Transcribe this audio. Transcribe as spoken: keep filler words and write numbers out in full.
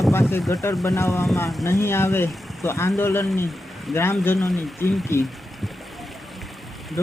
પાસે ગટર બનાવવામાં નહીં આવે તો આંદોલનની ગ્રામજનોની ચીમકી.